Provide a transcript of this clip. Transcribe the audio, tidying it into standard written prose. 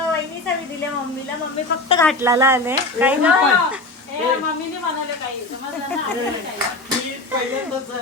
वहिनी सावी दिल्या मम्मीला. मम्मी फक्त घाटलाला आले काय ग? मम्मीने म्हणाले काही समजलं ना? मी पहिल्यांदाच.